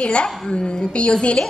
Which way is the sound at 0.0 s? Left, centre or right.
Left.